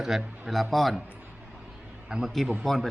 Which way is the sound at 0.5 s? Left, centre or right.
Centre.